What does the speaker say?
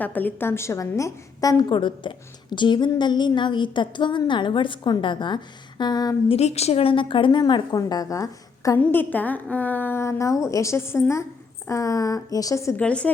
ಫಲಿತಾಂಶವನ್ನೇ ತಂದುಕೊಡುತ್ತೆ. ಜೀವನದಲ್ಲಿ ನಾವು ಈ ತತ್ವವನ್ನು ಅಳವಡಿಸ್ಕೊಂಡಾಗ, ನಿರೀಕ್ಷೆಗಳನ್ನು ಕಡಿಮೆ ಮಾಡಿಕೊಂಡಾಗ ಖಂಡಿತ ನಾವು ಯಶಸ್ಸು ಗಳಿಸೇ.